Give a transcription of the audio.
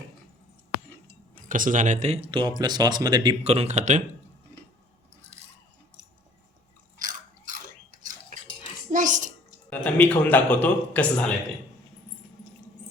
कसं झालं आहे ते. तो आपल्या सॉसमध्ये डीप करून खातोय. मस्त. आता मी खाऊन दाखवतो कसं झालंय ते.